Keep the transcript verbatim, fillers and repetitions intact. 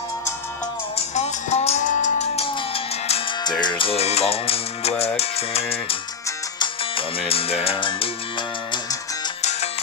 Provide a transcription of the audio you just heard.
There's a long black train coming down the line.